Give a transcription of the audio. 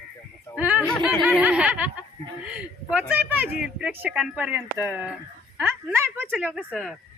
पोचाय पाहिजे प्रेक्षकांपर्यंत. हा, नाही पोचलो कसं?